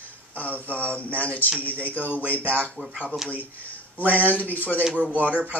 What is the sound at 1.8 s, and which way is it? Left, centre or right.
Speech, left.